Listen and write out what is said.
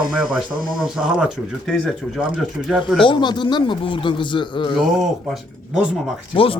Almaya başladım. Ondan sonra hala çocuğu, teyze çocuğu, amca çocuğu hep öyle. Olmadığından mı bu vurdun kızı? Yok, bozmamak için.